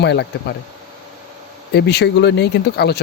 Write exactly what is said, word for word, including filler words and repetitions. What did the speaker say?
লাগতে পারে। এই বিষয়গুলো নিয়েই কিন্তু আলোচনা।